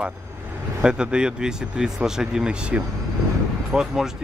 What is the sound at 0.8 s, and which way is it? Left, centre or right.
Speech, centre.